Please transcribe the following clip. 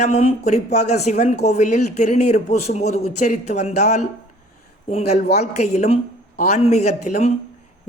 தினமும் குறிப்பாக சிவன் கோவிலில் திருநீர் பூசும்போது உச்சரித்து வந்தால் உங்கள் வாழ்க்கையிலும் ஆன்மீகத்திலும்.